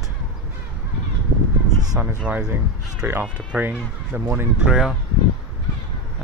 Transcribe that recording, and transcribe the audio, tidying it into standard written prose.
The sun is rising straight after praying the morning prayer.